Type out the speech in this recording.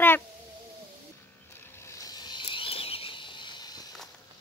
Subscribe.